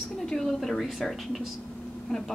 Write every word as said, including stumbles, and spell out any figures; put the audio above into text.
Just gonna do a little bit of research and just kind of